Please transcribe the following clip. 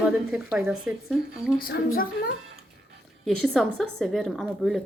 Badem tek faydası etsin ama Sarımsak mı? Yeşil sarımsak severim ama böyle.